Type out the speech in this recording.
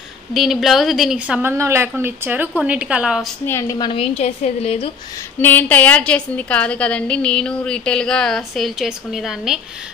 దీని బ్లౌజ్ దీనికి సంబంధం లేకుండా ఇచ్చారు. కొన్నిటికి అలా వస్తుంది అండి, మనం ఏం చేసేది లేదు. నేను తయారు చేసింది కాదు కదండి, నేను రీటైల్గా సేల్ చేసుకునేదాన్ని.